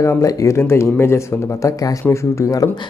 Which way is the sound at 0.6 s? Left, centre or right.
Left.